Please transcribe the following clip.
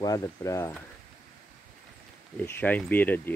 Quadra para deixar em beira de